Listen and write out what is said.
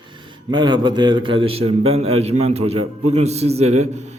Merhaba değerli kardeşlerim, ben Ercüment Hoca. Bugün sizlere